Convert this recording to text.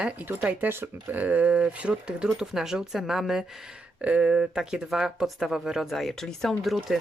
I tutaj też wśród tych drutów na żyłce mamy takie dwa podstawowe rodzaje, czyli są druty